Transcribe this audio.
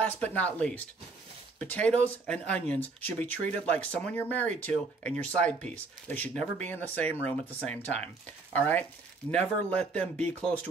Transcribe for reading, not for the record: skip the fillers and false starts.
Last but not least, potatoes and onions should be treated like someone you're married to and your side piece. They should never be in the same room at the same time. All right? Never let them be close to